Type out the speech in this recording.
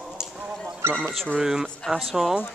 Not much room at all.